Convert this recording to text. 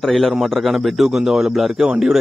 Trailer மாட்டுறதுக்கான பெட்டுக்கு வந்து அவைலபிளாக இருக்குது. வண்டியோட.